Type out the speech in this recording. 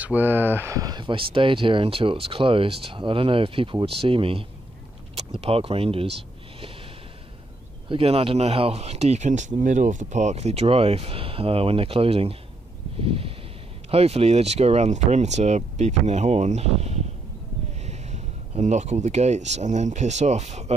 Where if I stayed here until it was closed, I don't know if people would see me, the park rangers. Again, I don't know how deep into the middle of the park they drive when they're closing. Hopefully they just go around the perimeter beeping their horn and lock all the gates and then piss off.